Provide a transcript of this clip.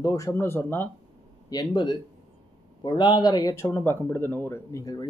சந்தோஷம்னு சொன்னால் 80, பொருளாதார ஏற்றம்னு பார்க்கும்பொழுது 100. நீங்கள்.